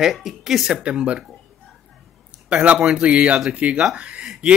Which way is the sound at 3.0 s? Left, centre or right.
Right.